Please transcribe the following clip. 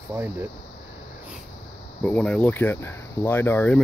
Find it. But when I look at LiDAR